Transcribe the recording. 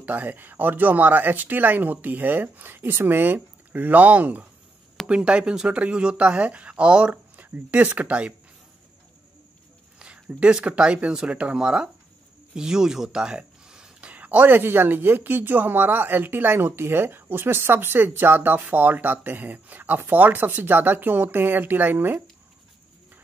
होता है। और जो हमारा HT line होती है इसमें long pin type insulator use होता है और disc type insulator हमारा यूज होता है। और यह चीज़ जान लीजिए कि जो हमारा LT line होती है उसमें सबसे ज़्यादा फॉल्ट आते हैं। अब फॉल्ट सबसे ज़्यादा क्यों होते हैं LT line में?